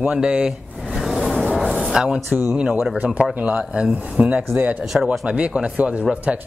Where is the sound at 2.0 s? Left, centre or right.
Centre.